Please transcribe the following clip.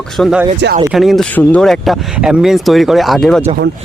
সন্ধ্যা হয়ে গেছে। আর এখানে কিন্তু সুন্দর একটা অ্যাম্বিয়েন্স তৈরি করে। আগেরবার যখন